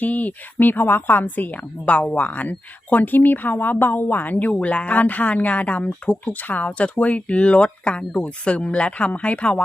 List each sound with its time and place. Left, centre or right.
0.0 s speech: left